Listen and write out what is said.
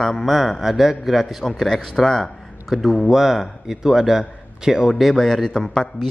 Pertama, ada gratis ongkir ekstra. Kedua, itu ada COD bayar di tempat.